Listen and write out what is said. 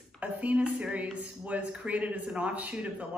Athena series was created as an offshoot of the